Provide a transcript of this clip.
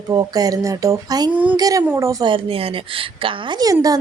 പോക്കായിരുന്നു കേട്ടോ. ഭയങ്കര mood off ആയിരുന്നു ഞാൻ. കാര്യം എന്താണെന്ന്.